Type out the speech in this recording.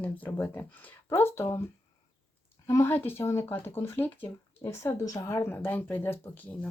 Зробити. Просто намагайтеся уникати конфліктів, і все дуже гарно, день пройде спокійно.